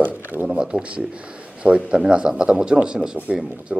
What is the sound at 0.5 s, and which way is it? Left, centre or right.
A man's voice, right.